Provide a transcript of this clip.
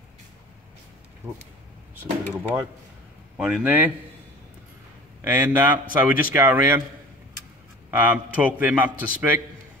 Oops, slippery little bloke. One in there. And so we just go around, torque them up to spec.